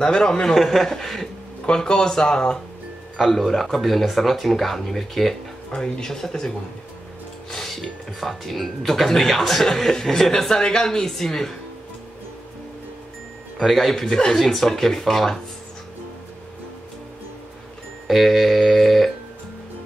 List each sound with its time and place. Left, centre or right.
0.0 s speech: centre
0.6 s speech: centre
1.7 s speech: left
3.2 s speech: centre
5.7 s speech: centre
7.5 s speech: centre
13.6 s speech: centre
14.0 s speech: centre
14.4 s speech: centre
18.0 s speech: centre